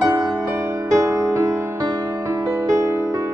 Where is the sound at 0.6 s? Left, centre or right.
Right.